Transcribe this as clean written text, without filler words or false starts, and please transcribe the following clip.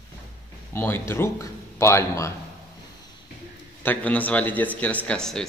Мой друг Пальма. Так бы назвали детский рассказ.